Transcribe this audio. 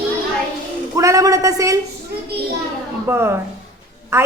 कुणाला म्हणत असेल? बर.